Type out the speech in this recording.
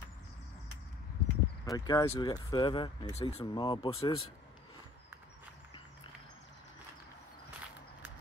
Right guys, we get further, you see some more buses.